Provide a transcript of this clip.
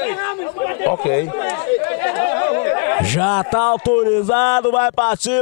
Ok. Já tá autorizado, vai partir.